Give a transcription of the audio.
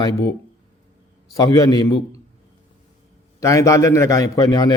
နိုင်ဖို့ ဆောင်ရွက်နေမှု၊ တိုင်းရင်းသားလက်နက်ကိုင်အဖွဲ့များနဲ့။